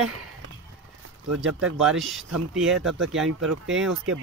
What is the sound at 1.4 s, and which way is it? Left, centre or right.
Speech, right.